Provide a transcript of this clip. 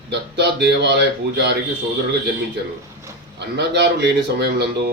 దత్త దేవాలయ పూజారికి సోదరుడిగా జన్మించెను. అన్నగారు లేని సమయంలో.